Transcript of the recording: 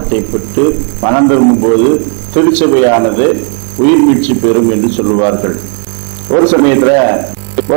பெற்று மனம் திரும்பும் போது திருச்சபையானது உயிர் மீட்சி பெறும் என்று சொல்லுவார்கள். ஒரு சமயத்தில்.